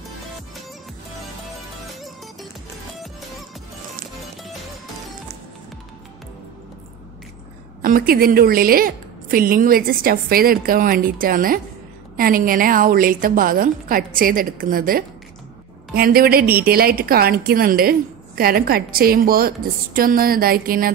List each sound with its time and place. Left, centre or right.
3.0 s music: centre
7.8 s a woman's voice: right